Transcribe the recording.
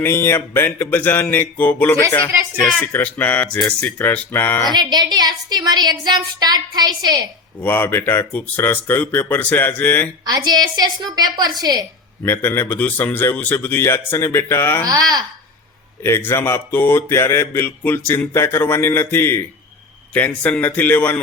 नहीं है बैंड बजाने को. બોલો બેટા. જય શ્રી કૃષ્ણ. જય શ્રી કૃષ્ણ, જય શ્રી કૃષ્ણ. અને ડેડી, આજથી મારી એક્ઝામ સ્ટાર્ટ થાય છે. વાહ બેટા, ખૂબ સરસ. કયું પેપર છે આજે? આજે એસએસ નું પેપર છે. મેં તને બધું સમજાવ્યું છે, બધું યાદ છે ને બેટા? હા. એક્ઝામ આપતો ત્યારે બિલકુલ ચિંતા કરવાની નથી, ટેન્શન નથી લેવાનું.